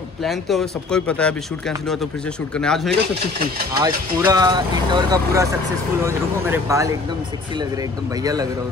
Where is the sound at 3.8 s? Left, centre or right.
Centre.